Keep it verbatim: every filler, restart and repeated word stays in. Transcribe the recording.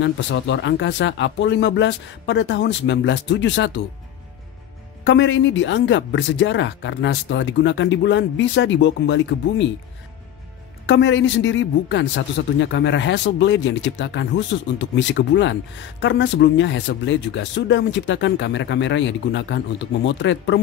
Pesawat luar angkasa Apollo lima belas pada tahun seribu sembilan ratus tujuh puluh satu. Kamera ini dianggap bersejarah karena setelah digunakan di bulan bisa dibawa kembali ke bumi. Kamera ini sendiri bukan satu-satunya kamera Hasselblad yang diciptakan khusus untuk misi ke bulan, karena sebelumnya Hasselblad juga sudah menciptakan kamera-kamera yang digunakan untuk memotret permukaan.